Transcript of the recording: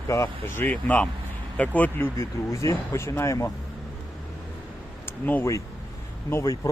Кажи нам. Так от, любі друзі, починаємо новий.